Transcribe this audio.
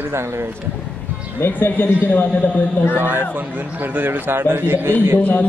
चांगलं घ्यायचं. लेग साईडच्या दिशेने मारण्याचा प्रयत्न होता. आयफोन घेऊन फिरतो तेवढं 60 बाकीचा 1-2.